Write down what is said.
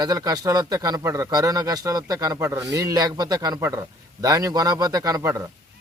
ప్రజల కష్టాలు వస్తే కనపడరు, కరోనా కష్టాలు వస్తే కనపడరు, నీళ్ళు లేకపోతే కనపడరు, ధాన్యం కొనకపోతే కనపడరు.